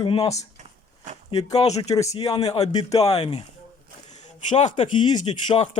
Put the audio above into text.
У нас, як кажуть росіяни, обітаємі. В шахтах їздять, в шахтах.